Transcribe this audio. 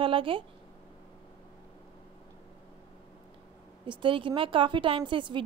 लगे। इस तरीके मैं काफ़ी टाइम से इस वीडियो।